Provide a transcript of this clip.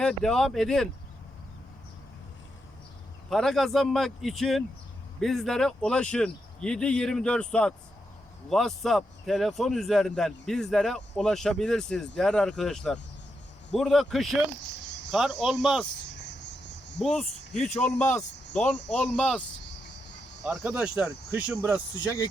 Devam edin. Para kazanmak için bizlere ulaşın. 7-24 saat WhatsApp, telefon üzerinden bizlere ulaşabilirsiniz değerli arkadaşlar. Burada kışın kar olmaz. Buz hiç olmaz. Don olmaz. Arkadaşlar, kışın biraz sıcak.